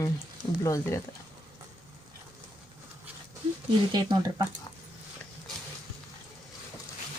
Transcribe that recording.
Blouse ರೀ ಅದು. ಈ ರೀತಿ ಐತೆ ನೋಡ್ರಿಪ್ಪ.